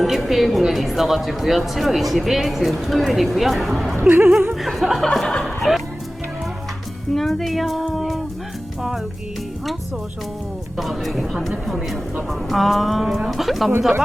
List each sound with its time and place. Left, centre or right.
0.0 s a woman's voice: centre
4.1 s speech: right
4.6 s a woman's voice: centre
7.1 s a woman's voice: centre
10.8 s a woman's voice: centre